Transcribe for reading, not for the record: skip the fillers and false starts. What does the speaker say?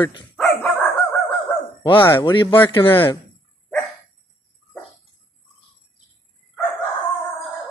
What? What are you barking at?